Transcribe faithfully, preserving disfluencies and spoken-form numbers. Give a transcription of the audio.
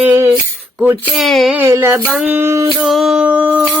Kuchela Bandhu.